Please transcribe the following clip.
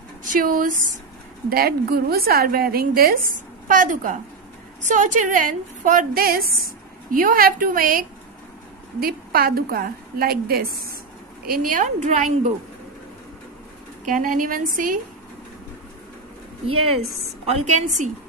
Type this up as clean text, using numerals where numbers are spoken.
Shoes that gurus are wearing this Paduka. So children, for this you have to make the Paduka like this in your drawing book. Can anyone see? Yes, all can see.